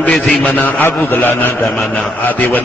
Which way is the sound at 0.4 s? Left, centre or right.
Left.